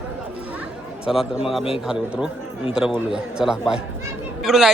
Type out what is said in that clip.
चला तर मग आम्ही खाली उतरू, नंतर बोलूया. चला, बाय. इकडून.